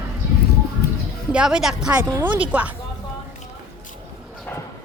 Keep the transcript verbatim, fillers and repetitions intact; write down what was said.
เดี๋ยวไปดักถ่ายตรงนู้นดีกว่า